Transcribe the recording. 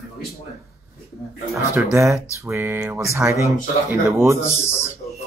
After that, we was hiding in the woods.